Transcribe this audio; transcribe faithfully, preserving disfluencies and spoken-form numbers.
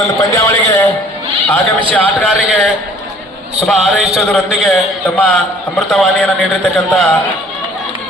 ಒಂದು ಪಂದ್ಯಾವಳಿಗೆ ಆಗಮಿಸಿ ಆಟಗಾರರಿಗೆ ಶುಭ ಹಾರೈಸುವುದರೊಂದಿಗೆ ತಮ್ಮ ಅಮೃತವಾಣಿಯನ್ನು ನೀಡಿರ್ತಕ್ಕಂಥ.